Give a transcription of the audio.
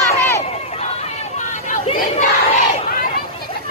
है।